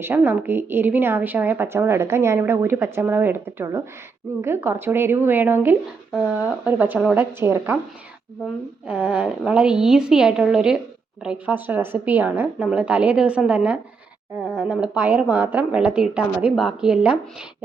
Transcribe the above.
ശേഷം നമുക്ക് എരിവിനാവശ്യമായ പച്ചമുളക് എടുക്കാം. ഞാനിവിടെ ഒരു പച്ചമുളക് എടുത്തിട്ടുള്ളൂ. നിങ്ങൾക്ക് കുറച്ചുകൂടെ എരിവ് വേണമെങ്കിൽ ഒരു പച്ചമുളക് കൂടെ ചേർക്കാം. അപ്പം വളരെ ഈസി ആയിട്ടുള്ളൊരു ബ്രേക്ക്ഫാസ്റ്റ് റെസിപ്പിയാണ്. നമ്മൾ തലേ ദിവസം തന്നെ നമ്മൾ പയർ മാത്രം വെള്ളത്തിൽ ഇട്ടാൽ മതി. ബാക്കിയെല്ലാം.